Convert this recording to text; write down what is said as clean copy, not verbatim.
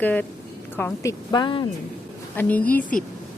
กิร์ตของติดบ้าน อันนี้20